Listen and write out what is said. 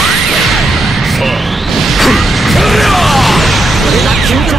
さあ。